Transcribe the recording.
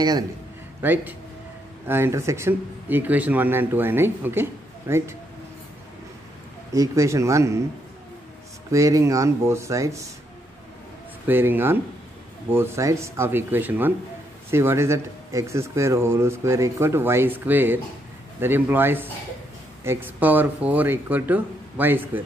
కదండి, right? Intersection equation 1 and 2 అయినాయి. Okay, right. Equation 1, squaring on both sides, squaring on both sides of equation 1. See what is that? X square whole square equal to y square, that implies x power 4 equal to y square.